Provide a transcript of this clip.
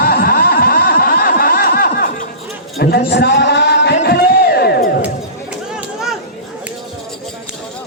విజయ్ రావాలా కేకలు.